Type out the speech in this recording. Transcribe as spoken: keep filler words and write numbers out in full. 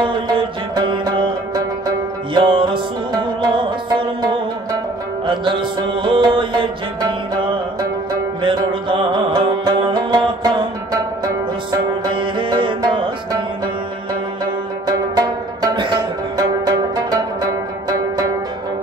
Jebina Ya Resulallah sormo adar soye jebina merur daman makam Rasul Naznina.